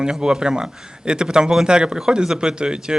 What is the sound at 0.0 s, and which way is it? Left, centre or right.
A man's voice, right.